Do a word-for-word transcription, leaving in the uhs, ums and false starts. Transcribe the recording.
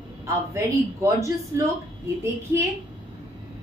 A very gorgeous look. ये देखिए।